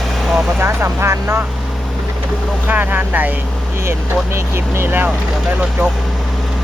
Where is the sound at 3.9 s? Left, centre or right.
Right.